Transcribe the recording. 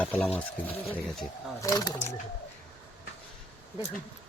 কাতলা মাছ কিন্তু পড়ে গেছে। দেখুন।